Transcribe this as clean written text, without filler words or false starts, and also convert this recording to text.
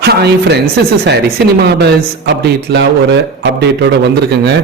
Hi friends, is Harry cinema buzz அப்டேட்ல ஒரு அப்டேட்டோட வந்திருக்குங்க.